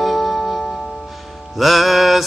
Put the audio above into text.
Last.